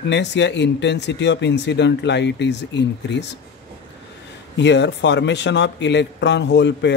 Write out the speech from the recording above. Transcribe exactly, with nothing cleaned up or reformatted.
Brightness या intensity of incident light is increase. Here formation of electron hole pair.